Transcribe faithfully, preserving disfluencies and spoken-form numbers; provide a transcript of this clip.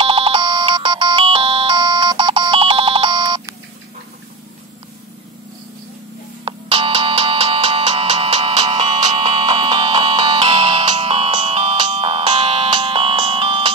(no speech)